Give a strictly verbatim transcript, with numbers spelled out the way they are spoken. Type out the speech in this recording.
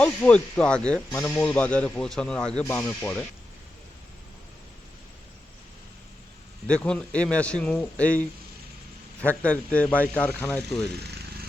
অল্প একটু আগে, মানে মূল বাজারে পৌঁছানোর আগে বামে পড়ে। দেখুন, এই মেশিনও এই ফ্যাক্টরিতে বা এই কারখানায় তৈরি।